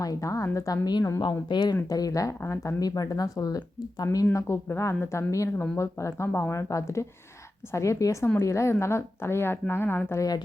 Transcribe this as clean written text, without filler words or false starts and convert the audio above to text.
ஆகிட்டான். அந்த தம்பியும் ரொம்ப, அவன் பேர் எனக்கு தெரியல, ஆனால் தம்பி மட்டும்தான் தம்பின்னு தான் கூப்பிடுவேன். அந்த தம்பியும் எனக்கு ரொம்ப பழக்கம். அப்போ அவனை பார்த்துட்டு சரியாக பேச முடியலை, இருந்தாலும் தலையாட்டினாங்க, நானும் தலையாட்டி.